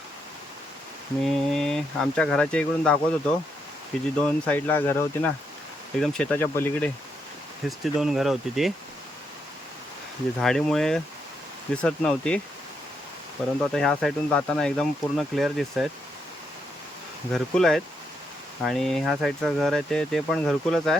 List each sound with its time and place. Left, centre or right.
1.2 s speech: centre
10.4 s speech: centre
13.7 s speech: centre
17.3 s speech: centre